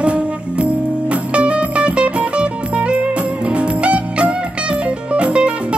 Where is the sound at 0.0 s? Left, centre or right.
Right.